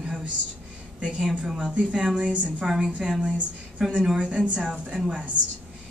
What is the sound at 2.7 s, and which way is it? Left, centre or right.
Speech, centre.